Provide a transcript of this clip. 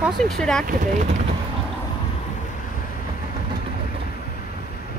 Crossing should activate.